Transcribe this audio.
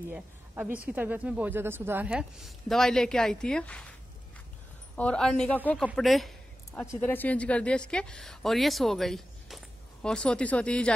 है। अभी इसकी तबीयत में बहुत ज़्यादा सुधार है, दवाई लेके आई थी। और अर्निका को कपड़े अच्छी तरह चेंज कर दिए इसके, और ये सो गई। और सोती सोती।